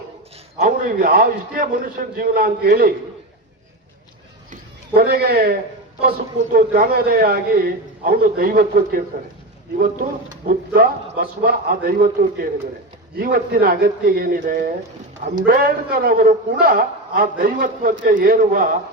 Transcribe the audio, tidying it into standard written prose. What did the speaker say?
ಅವನು ಯಾವ ಇಷ್ಟೇ ಮನುಷ್ಯನ ಜೀವನ ಅಂತ ಹೇಳಿ ಕೊನೆಗೆ ತಪಸ್ಸು ಕೂತು ಜ್ಞಾನೋದಯ ಆಗಿ ಅವನು ದೈವತ್ವಕ್ಕೆ ಏರ್ತಾನೆ. ಇವತ್ತು ಬುದ್ಧ, ಬಸವ ಆ ದೈವತ್ವಕ್ಕೆ ಏರಿದ್ದಾರೆ. ಇವತ್ತಿನ ಅಗತ್ಯ ಏನಿದೆ? ಅಂಬೇಡ್ಕರ್ ಅವರು ಕೂಡ ಆ ದೈವತ್ವಕ್ಕೆ ಏರುವ.